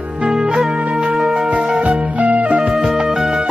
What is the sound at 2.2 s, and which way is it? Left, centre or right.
Music, right.